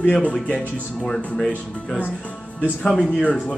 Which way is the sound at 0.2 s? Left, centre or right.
Left.